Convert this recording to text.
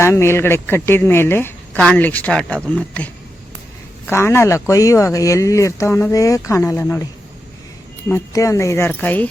ಮೇಲ್ಗಡೆ ಕಟ್ಟಿದ ಮೇಲೆ ಕಾಣ್ಲಿಕ್ಕೆ ಸ್ಟಾರ್ಟ್ ಅದು. ಮತ್ತೆ ಕಾಣಲ್ಲ, ಕೊಯ್ಯುವಾಗ ಎಲ್ಲಿರ್ತಾವ ಅನ್ನೋದೇ ಕಾಣಲ್ಲ ನೋಡಿ. ಮತ್ತೆ ಒಂದು ಐದಾರು ಕಾಯಿ.